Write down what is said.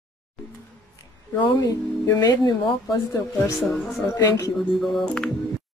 Romy, you made me more positive person, so thank you.